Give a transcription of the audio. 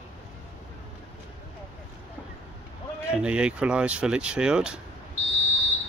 Can he equalise for Lichfield?